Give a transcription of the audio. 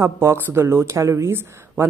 Box with the low calories,